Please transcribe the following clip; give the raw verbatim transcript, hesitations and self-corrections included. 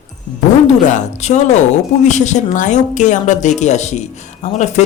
বন্ধুরা, চলো অপু বিশ্বাসের নায়ককে আমরা দেখে আসি। আমরা।